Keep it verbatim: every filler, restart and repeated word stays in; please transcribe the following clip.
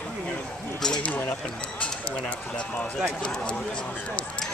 The way he went up and went after that ball, is that something you've been working on?